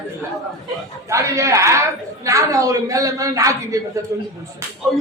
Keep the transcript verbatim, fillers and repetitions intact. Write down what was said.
காலையில நானும் அவரு மேல மேல நாக்கு இங்கே தொஞ்சு போச்சு.